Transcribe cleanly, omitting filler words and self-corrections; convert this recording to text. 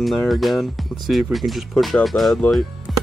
In there again. Let's see if we can just push out the headlight.